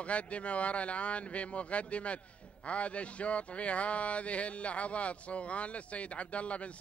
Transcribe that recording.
مقدمة ورا الآن في مقدمة هذا الشوط في هذه اللحظات صوغان للسيد عبد الله بن.